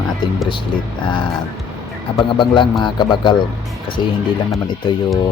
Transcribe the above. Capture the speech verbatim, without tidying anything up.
Ating bracelet. At abang-abang lang, mga kabakal, kasi hindi lang naman ito yung